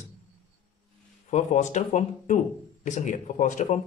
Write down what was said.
For Foster form 2, listen here, for Foster form.